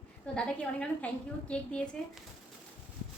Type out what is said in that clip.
তো দাদাকে অনেক অনেক thank you, cake দিয়েছে।